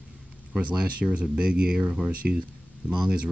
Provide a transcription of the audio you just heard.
Of course, last year was a big year. Of course, she's the longest